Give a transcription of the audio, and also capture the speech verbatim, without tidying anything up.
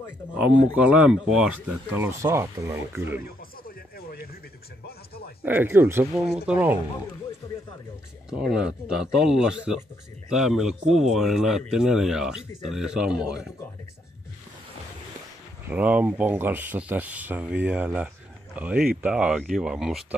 On muka lämpöaste, täällä on saatanan kylmä. Ei, kyllä se voi muuten olla. Tuo näyttää tollasta. Tää millä kuvaa, niin näytti neljä astetta, eli samoin. Rampon kanssa tässä vielä. Ei, tää on kiva musta.